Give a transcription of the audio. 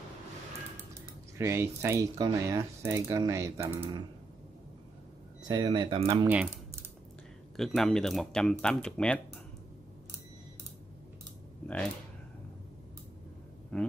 Rồi xây con này á, xây con này tầm 5.000, cước 5 cho được 180 m. Đây.